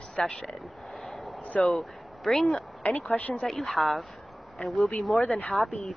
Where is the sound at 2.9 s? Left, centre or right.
Left.